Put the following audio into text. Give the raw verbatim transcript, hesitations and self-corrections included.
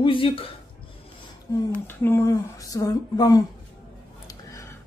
Узик. Вот, думаю, вам.